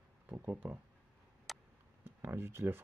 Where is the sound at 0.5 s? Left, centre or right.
Centre.